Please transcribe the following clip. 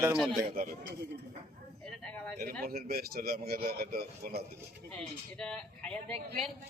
মধ্যে। এটা টাকা লাগবে না। এটা মহিন বেস্ট, আমাকে এটা বোনাস দিবে। হ্যাঁ, এটা খাইয়া দেখবেন।